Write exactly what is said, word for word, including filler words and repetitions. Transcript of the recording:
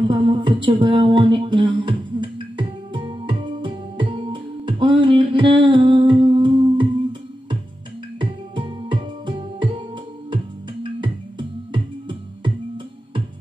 About my future, but I want it now. Want it now.